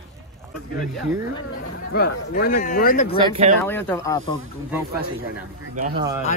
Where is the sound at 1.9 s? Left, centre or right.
Left.